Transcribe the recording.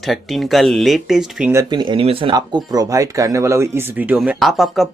13 का latest fingerprint animation आपको provide करने वाला हूँ इस वीडियो में। आप आपका